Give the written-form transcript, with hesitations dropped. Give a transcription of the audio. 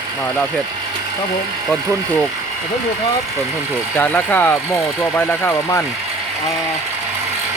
มาลาเพชร ครับผม ต้นทุนถูก ขอบคุณถูกครับ ต้นทุนถูกจากราคาโม่ทั่วไปราคาประมาณ